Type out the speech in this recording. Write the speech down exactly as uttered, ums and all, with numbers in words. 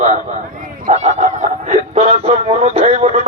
তোরা সব মনু ছাই বটে।